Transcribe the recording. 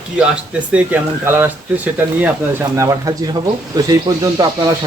কি আসতেছে, কেমন কালার আসতেছে সেটা নিয়ে আপনাদের সামনে আবার হাজির হব। তো সেই পর্যন্ত আপনারা।